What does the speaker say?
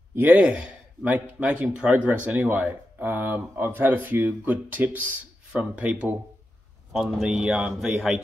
Yeah, making progress anyway. I've had a few good tips from people on the VHF.